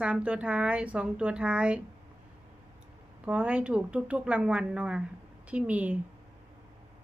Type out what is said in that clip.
3 ตัวท้าย 2 ตัวท้าย ขอให้ถูกทุกๆรางวัลเนาะที่มี